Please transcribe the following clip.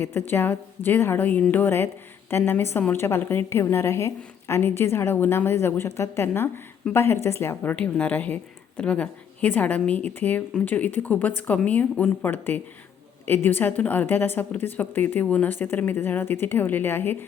तर जे झाडं इंडोर आहेत त्यांना मी समोरच्या बाल्कनीत ठेवणार आहे आणि जे झाडं उन्हामध्ये जगू शकतात त्यांना बाहेरच्या स्लॅबवर ठेवणार आहे. तर बघा, हे झाडं मी इथे म्हणजे इथे खूपच कमी ऊन पडते, एक दिवसातून अर्ध्या तासापुरतीच फक्त इथे ऊन असते, तर मी ते झाडं तिथे ठेवलेले आहे.